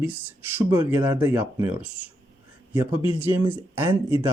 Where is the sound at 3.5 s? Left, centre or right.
Centre.